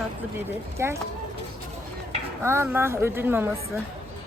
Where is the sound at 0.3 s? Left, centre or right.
Centre.